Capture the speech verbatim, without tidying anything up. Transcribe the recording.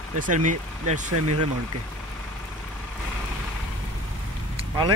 Del, semi, del semirremolque. ¿Vale?